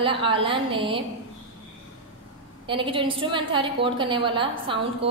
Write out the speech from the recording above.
आला ने, यानी कि जो इंस्ट्रूमेंट था रिकॉर्ड करने वाला साउंड को।